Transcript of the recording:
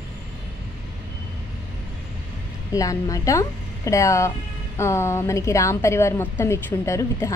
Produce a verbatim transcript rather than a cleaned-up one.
ఇలా అన్నమాట. ఇక్కడ మనకి రామ్ పరివార్ మొత్తం ఇచ్చి ఉంటారు విత్.